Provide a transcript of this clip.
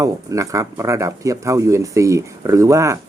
นะครับ ระดับเทียบเท่า UNC หรือว่า